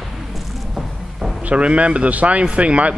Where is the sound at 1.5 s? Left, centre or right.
Right.